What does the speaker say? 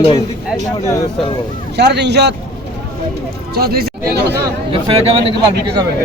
350। Fry খাবেন নাকি barbecue খাবেন?